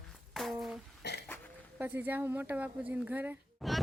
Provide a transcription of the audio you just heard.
તો પછી જાઉં મોટા બાપુજીને ઘરે.